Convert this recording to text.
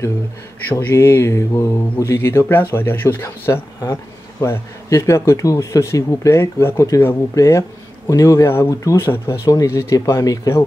De changer vos idées de place, on va dire des choses comme ça. Hein. Voilà. J'espère que tout ceci vous plaît, va continuer à vous plaire. On est ouvert à vous tous, hein. De toute façon, n'hésitez pas à m'écrire.